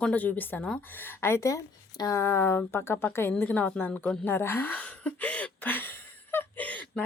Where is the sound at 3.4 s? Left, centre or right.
Left.